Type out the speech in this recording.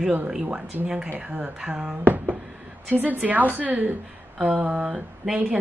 热了一碗今天可以喝的汤。其实只要是那一天。